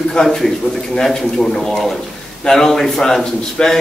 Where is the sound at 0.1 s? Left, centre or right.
Centre.